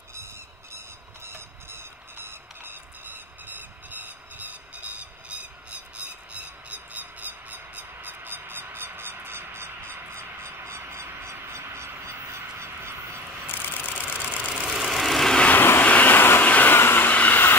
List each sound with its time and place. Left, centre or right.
1.2 s a sound: right
11.3 s a sound: right
12.0 s duck: right
13.5 s vehicle: left
14.0 s vehicle: right; by 15.3 s centre
15.5 s vehicle: left
15.8 s vehicle: left
16.7 s vehicle: left
17.1 s train: left